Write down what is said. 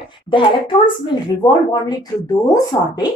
The electrons will revolve only through those orbits.